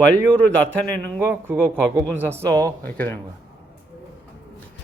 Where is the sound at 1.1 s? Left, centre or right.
Centre.